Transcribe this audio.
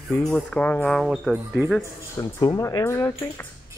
See what's going on with the Adidas and Puma area, I think.